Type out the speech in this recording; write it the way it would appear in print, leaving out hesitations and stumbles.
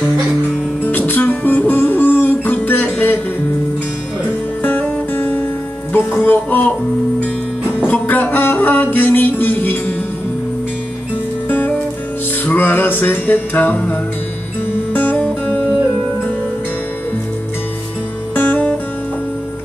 きつくて僕を木陰に座らせた。